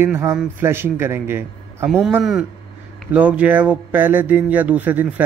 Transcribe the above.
दिन हम फ्लैशिंग करेंगे। अमूमन लोग जो है वो पहले दिन या दूसरे दिन।